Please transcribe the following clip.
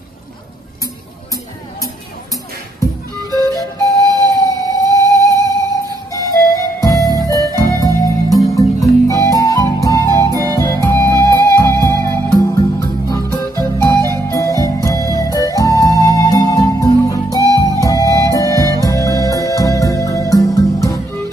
(no speech)